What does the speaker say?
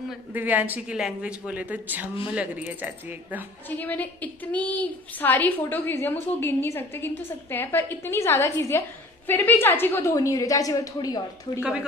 दिव्यांशी की लैंग्वेज बोले तो झम लग रही है चाची एकदम। चाची की मैंने इतनी सारी फोटो खींची, हम उसको गिन नहीं सकते, गिन तो सकते हैं पर इतनी ज्यादा खींची है, फिर भी चाची को धोनी हो रही है। चाची बोले थोड़ी और, थोड़ी और।